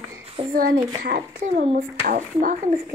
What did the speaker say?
Das ist so eine Karte, man muss aufmachen. Es